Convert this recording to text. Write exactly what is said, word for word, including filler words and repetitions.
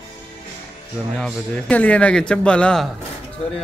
तो हम यहाँ पे देख लिए ना कि चब्बला।